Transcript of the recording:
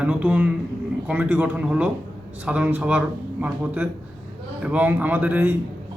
নতুন কমিটি গঠন হলো সাধারণ সভার মারফতে এবং আমাদের এই